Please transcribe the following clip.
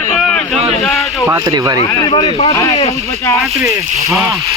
35 ભરી. 35.